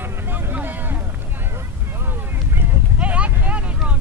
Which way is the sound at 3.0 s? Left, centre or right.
Right.